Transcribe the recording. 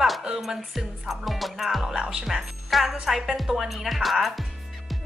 แบบเออมันซึมซับลงบนหน้าเราแล้วใช่ไหมการจะใช้เป็นตัวนี้นะคะ